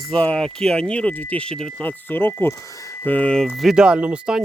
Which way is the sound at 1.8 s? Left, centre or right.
Left.